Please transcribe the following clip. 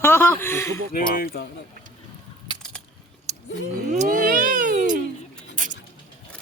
หนึ่งสอง